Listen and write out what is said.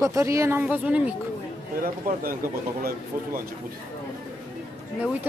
Bucătărie n-am văzut nimic. Era pe partea în capăt, pe acolo ai fost tu la început. Ne uităm.